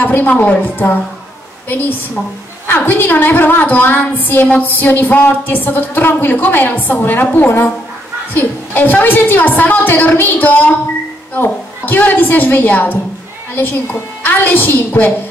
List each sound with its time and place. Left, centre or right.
0.0 s a woman's voice: left
14.2 s a woman's voice: left